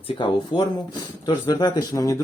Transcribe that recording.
Цікаву форму. Тож звертайтеся, шановні друзі.